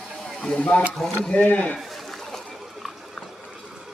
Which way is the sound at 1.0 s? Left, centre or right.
Centre.